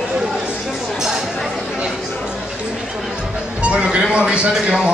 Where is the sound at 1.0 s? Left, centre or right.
Centre.